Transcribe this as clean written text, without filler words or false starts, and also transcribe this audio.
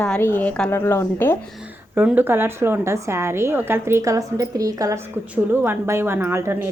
శారీ ఏ కలర్లో ఉంటే రెండు కలర్స్లో ఉంటుంది శారీ. ఒకవేళ 3 కలర్స్ ఉంటే 3 కలర్స్ కుచ్చులు 1 by 1 alternate.